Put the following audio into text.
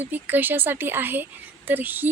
Recipe कशासाठी आहे? तर ही.